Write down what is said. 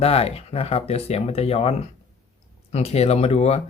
ได้นะครับ เดี๋ยวเสียงมันจะย้อน โอเค เรามาดูว่า